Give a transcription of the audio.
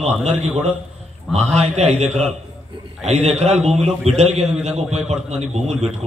అందరికీ కూడా మహా అయితే 5 ఎకరాలు, 5 ఎకరాల భూమిలో బిడ్డలకి ఏదో విధంగా ఉపయోగపడుతుందని భూములు పెట్టుకుంటారు.